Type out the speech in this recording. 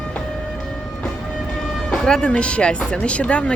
Крадене щастя. Нещодавно.